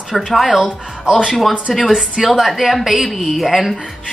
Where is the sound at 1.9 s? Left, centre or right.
Centre.